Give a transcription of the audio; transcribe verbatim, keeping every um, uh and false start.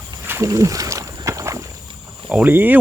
เอาเร็ว